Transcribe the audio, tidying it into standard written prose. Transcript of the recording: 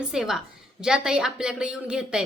सेवा ज्या ताई आपल्याकडे येऊन घेत आहेत.